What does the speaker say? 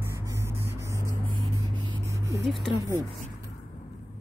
Иди в траву.